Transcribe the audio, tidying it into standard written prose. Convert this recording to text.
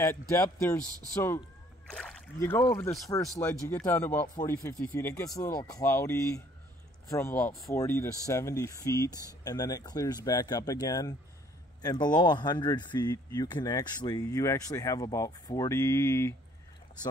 At depth, so you go over this first ledge, you get down to about 40, 50 feet. It gets a little cloudy from about 40 to 70 feet, and then it clears back up again. And below 100 feet, you actually have about 40 some.